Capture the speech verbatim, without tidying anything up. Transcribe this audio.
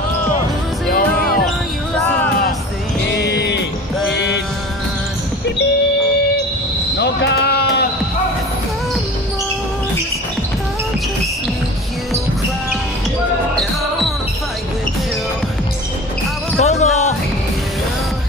Knockout! I'll just make you cry. And I don't wanna fight with you. I would rather lie to you.